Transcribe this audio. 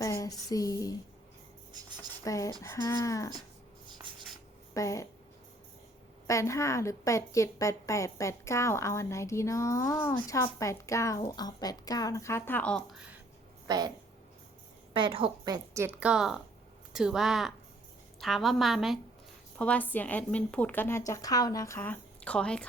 84 85 8 85 หรือ 87 88 89 เอาอันไหนดีเนาะชอบ 89 เอา 89 นะคะ ถ้าออก 8 86 87 ก็ถือว่าถามว่ามาไหม เพราะว่าเสียงแอดมินพูดก็น่าจะเข้านะคะ ขอให้